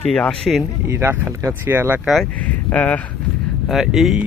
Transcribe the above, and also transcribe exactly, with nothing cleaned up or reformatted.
আসেন এই রাখালগাছি এলাকায়। এই।